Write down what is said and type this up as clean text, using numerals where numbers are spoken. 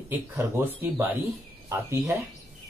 एक खरगोश की बारी आती है।